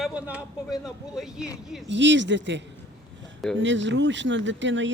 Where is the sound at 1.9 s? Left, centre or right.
Right.